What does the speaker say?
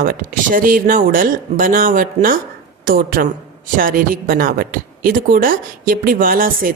ஷரீர்னா உடல், பனாவட்னா தோற்றம், ஷாரீரிக் பனாவட். இது கூட எப்படி வாலா.